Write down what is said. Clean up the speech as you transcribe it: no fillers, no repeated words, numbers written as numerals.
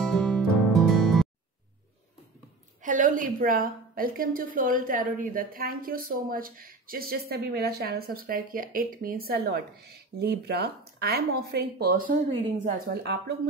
Hello Libra, welcome to Floral Tarot Reader. Thank you so much. जिस जिसने भी मेरा channel subscribe किया, it means a lot. Libra, I am offering personal readings as well. आप लोग।